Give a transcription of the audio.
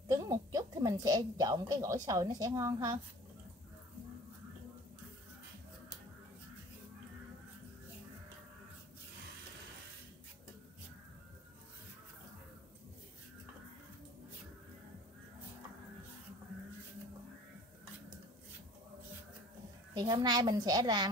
Cứng một chút thì mình sẽ trộn cái gỏi xoài nó sẽ ngon hơn. Thì hôm nay mình sẽ làm.